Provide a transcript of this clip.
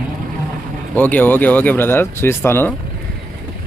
Okay okay okay brother, చూపిస్తాను.